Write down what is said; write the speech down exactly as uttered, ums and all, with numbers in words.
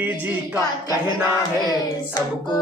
जी का कहना है सबको।